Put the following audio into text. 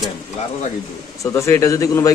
লারা কিন্তু। সো দর্শক, এটা যদি কোনো ভাই।